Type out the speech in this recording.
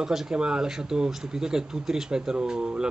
Una cosa che mi ha lasciato stupito è che tutti rispettano.